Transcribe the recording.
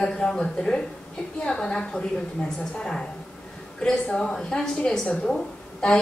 그런 것들을 회피하거나 거리를 두면서 살아요. 그래서 현실에서도 나의